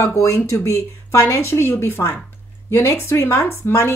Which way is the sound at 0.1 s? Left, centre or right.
Left.